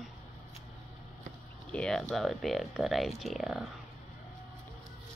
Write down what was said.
Yeah, that would be a good idea.